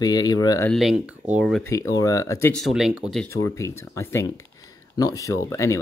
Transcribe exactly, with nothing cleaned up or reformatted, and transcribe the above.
Be either a link or a repeat, or a, a digital link or digital repeater, I think. Not sure, but anyway.